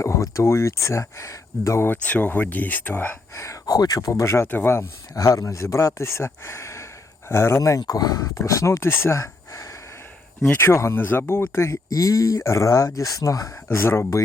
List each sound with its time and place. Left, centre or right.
0.0 s speech: left
1.9 s speech: left
3.3 s speech: left
3.7 s speech: left
5.1 s speech: left
7.8 s speech: left
11.7 s speech: left
13.7 s speech: left